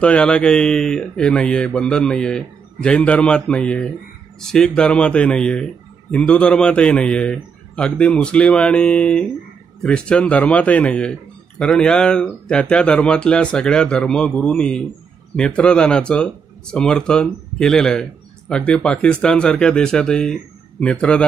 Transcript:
तर याला काही हे नाही आहे, बंधन नाही आहे. जैन धर्मात नाही आहे, शीख धर्मातही नाही आहे, हिंदू धर्मातही नाही आहे, अगदी मुस्लिम आणि ख्रिश्चन धर्मातही नाही आहे. कारण ह्या त्या त्या धर्मातल्या सगळ्या धर्मगुरूंनी नेत्रदानाचं समर्थन केलेलं आहे. अगदी पाकिस्तानसारख्या देशातही नेत्रदान.